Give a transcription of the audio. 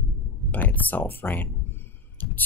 by itself, right?